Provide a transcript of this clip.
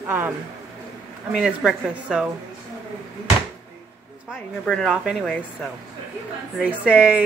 I mean, it's breakfast, so it's fine. You're gonna burn it off anyways, so. They say